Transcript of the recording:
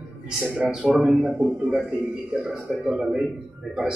Y se transforme en una cultura que invite al respeto a la ley, me parece.